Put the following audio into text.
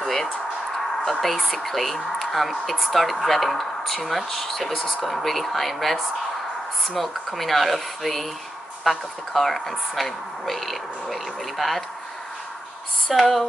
It, but basically it started revving too much, so it was just going really high in revs, smoke coming out of the back of the car and smelling really, really, really bad. So